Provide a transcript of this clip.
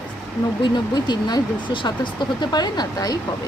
90 90 3 9 227 তো হতে পারে না, তাই হবে।